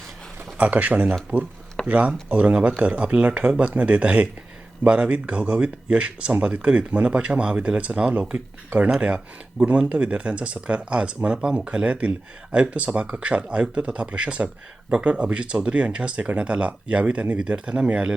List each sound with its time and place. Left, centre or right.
0.5 s speech: right